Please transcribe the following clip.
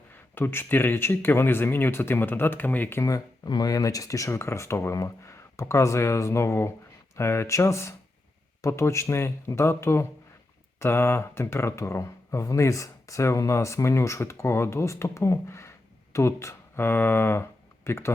Тут 4 ячейки, вони замінюються тими додатками, які ми найчастіше використовуємо. Показує знову час поточний, дату та температуру. Вниз це у нас меню швидкого доступу. Тут.